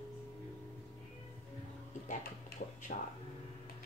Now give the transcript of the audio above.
Eat that cooked pork chop.